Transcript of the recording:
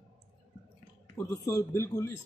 और दोस्तों बिल्कुल इस।